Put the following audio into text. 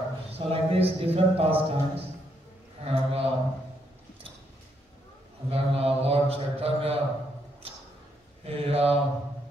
So like this, different pastimes. And then Lord Chaitanya, he